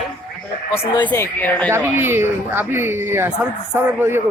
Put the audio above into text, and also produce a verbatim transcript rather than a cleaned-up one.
আসলে পছন্দ হয়েছে এই কারণে আচ্ছা, আপনি আপনি সাদর সাদর ইয়ে।